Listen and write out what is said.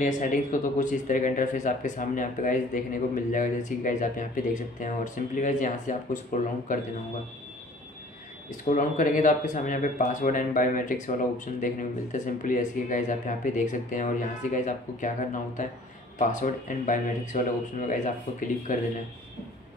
Settings को तो कुछ इस तरह का इंटरफेस आपके सामने यहाँ पे गाइस देखने को मिल जाएगा, जैसे कि गाइस आप यहाँ पे देख सकते हैं। और सिंपली गाइस यहाँ से आपको स्क्रॉल डाउन कर देना होगा। स्क्रॉल डाउन करेंगे तो आपके सामने यहाँ पे password and biometrics वाला ऑप्शन देखने को मिलता है। सिंपली जैसे कि गाइस आप यहाँ पे देख सकते हैं। और यहाँ से गाइस आपको क्या करना होता है, password and biometrics वाले ऑप्शन में गाइस आपको क्लिक कर देना है।